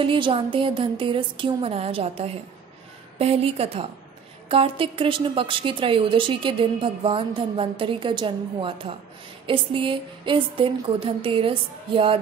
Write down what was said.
चलिए जानते हैं धनतेरस क्यों मनाया जाता है। पहली कथा, कार्तिक कृष्ण पक्ष की त्रयोदशी के दिन भगवान धन्वंतरी का जन्म हुआ था, इसलिए इस दिन को धनतेरस या